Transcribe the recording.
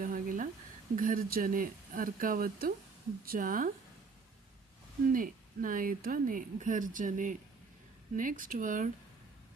ಹಾಗಿಲ್ಲ. ಘರ್ಜನೆ, ಅರ್ಕಾವತ್ತು ಜ ನೆ, ನಾಯಿತ್ವ ನೆ, ಘರ್ಜನೆ. Next word.